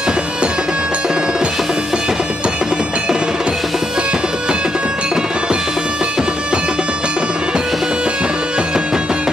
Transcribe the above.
(no speech)